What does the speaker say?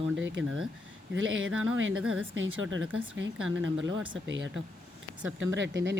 കൊണ്ടിരിക്കുന്നത്. ഇതിൽ ഏതാണോ വേണ്ടത് അത് സ്ക്രീൻഷോട്ട് എടുക്കുക, സ്ക്രീൻ കാണുന്ന നമ്പറിൽ വാട്സപ്പ് ചെയ്യുക കേട്ടോ. സെപ്റ്റംബർ 8-ന്റെ.